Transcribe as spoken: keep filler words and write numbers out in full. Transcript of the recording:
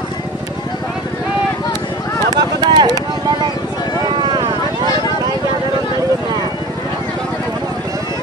बाबा কোথায়?